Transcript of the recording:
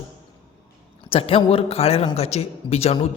चट्ट्यांवर काळ्या रंगाचे बीजाणू.